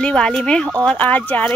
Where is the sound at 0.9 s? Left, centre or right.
Left.